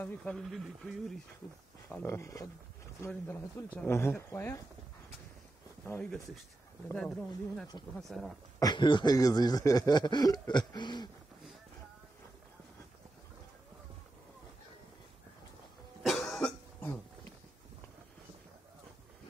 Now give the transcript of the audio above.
Mică, lui Bibi cu Iuri și cu al lui Florin de la Tulcea, așa cu aia. Nu îi găsești. Le dai drumul dimineața până seara. Nu îi găsești.